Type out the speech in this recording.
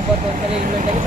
ಒಂದ್ಸಲ ಇವೆಂಟಲ್ಲಿ.